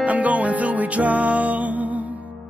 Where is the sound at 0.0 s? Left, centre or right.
Right.